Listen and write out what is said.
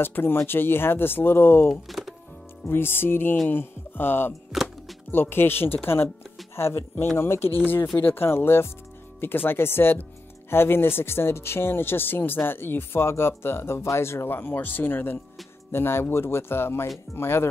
That's pretty much it. You have this little reseating location to kind of have it, you know, make it easier for you to kind of lift, because like I said, having this extended chin, it just seems that you fog up the visor a lot more sooner than I would with my other.